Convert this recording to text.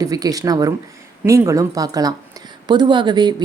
நோட்டிஃபிகேஷனாக வரும், நீங்களும் பார்க்கலாம். பொதுவாகவே.